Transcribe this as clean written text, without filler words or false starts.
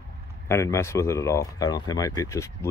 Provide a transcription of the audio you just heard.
I didn't mess with it at all. I don't, it might be just